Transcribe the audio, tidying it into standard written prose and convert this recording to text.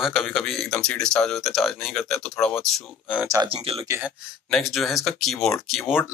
है कभी कभी एकदम से डिस्चार्ज होता है, चार्ज नहीं करता है, तो थोड़ा बहुत इशू चार्जिंग के लिए है। नेक्स्ट जो है इसका कीबोर्ड।